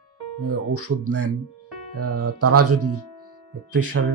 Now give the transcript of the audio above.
ওষুধ নেন, তারা যদি প্রেশারের